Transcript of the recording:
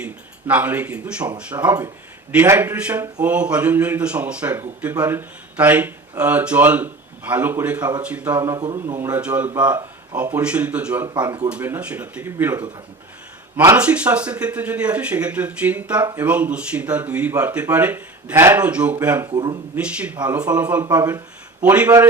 না হলেই কিন্তু সমস্যা হবে। ডিহাইড্রেশন ও হজমজনিত সমস্যায় ভুগতে পারেন, তাই জল ভালো করে খাওয়ার চিন্তা ভাবনা করুন। নোংরা জল বা অপরিশোধিত জল পান করবেন না, সেটার থেকে বিরত থাকুন। মানসিক স্বাস্থ্যের ক্ষেত্রে যদি আসে, সেক্ষেত্রে চিন্তা এবং দুশ্চিন্তা দুই বাড়তে পারে। ধ্যান ও যোগ ব্যায়াম করুন, নিশ্চিত ভালো ফলাফল পাবেন। পরিবারের।